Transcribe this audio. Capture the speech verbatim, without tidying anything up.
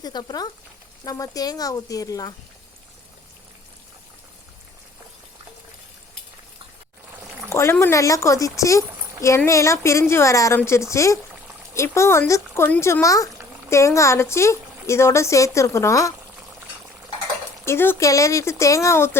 இதுக்கப்புறம் நம்ம தேங்காய் ஊற்றிடலாம். குழம்பு நல்லா கொதித்து எண்ணெயெல்லாம் பிரிஞ்சு வர ஆரம்பிச்சிருச்சு. இப்போ வந்து கொஞ்சமாக தேங்காய் அரைச்சி இதோட சேர்த்துருக்குறோம். இது கிளறிட்டு தேங்காய் ஊற்று.